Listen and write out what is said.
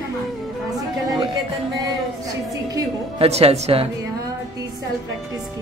नासिक कला निकेतन में सीखी हूँ। अच्छा। और यहाँ 30 साल प्रैक्टिस की।